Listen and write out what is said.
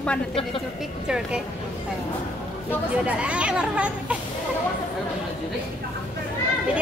Man, picture picture kay video na. Ah, marman.